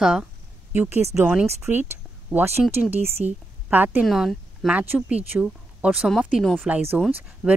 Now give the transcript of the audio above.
UK's Downing Street, Washington DC, Parthenon, Machu Picchu are some of the no-fly zones where